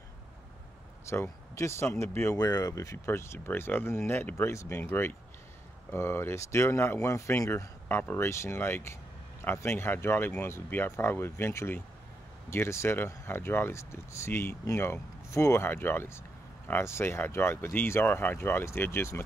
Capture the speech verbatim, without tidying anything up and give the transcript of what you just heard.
So just something to be aware of if you purchase the brakes. Other than that, the brakes have been great. Uh, they're still not one finger operation like I think hydraulic ones would be. I probably eventually get a set of hydraulics to see, you know, full hydraulics. I say hydraulic, but these are hydraulics. They're just